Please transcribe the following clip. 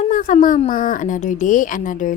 Mga kamama, another day, another